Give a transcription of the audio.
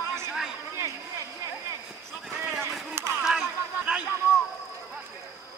Dai, dai.